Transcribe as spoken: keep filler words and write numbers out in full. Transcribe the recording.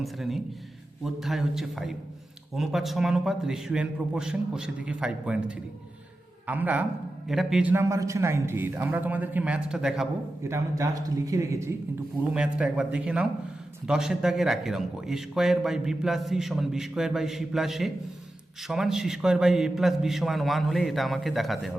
শ্রেণী, অধ্যায় হচ্ছে ফাইভ, অনুপাত সমানুপাত, ratio and proportion, কষে দেখি five point three. আমরা এটা পেজ নাম্বার হচ্ছে নাইনটি এইট। আমরা তোমাদেরকে ম্যাথটা দেখাবো। এটা আমি জাস্ট লিখে রেখেছি, কিন্তু পুরো ম্যাথটা একবার দেখে নাও। দশের দাগের একের অঙ্ক, A square by B plus C সমান B square by C plus A সমান C square by A plus B সমান ওয়ান হলে এটা আমাকে দেখাতে হবে।